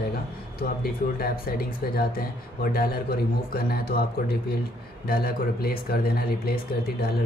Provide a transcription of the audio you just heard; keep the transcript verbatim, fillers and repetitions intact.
जाएगा। तो आप default app settings पे जाते हैं और डायलर को रिमूव करना है तो आपको डिफ़ॉल्ट डायलर को रिप्लेस कर देना है। रिप्लेस करती डायलर।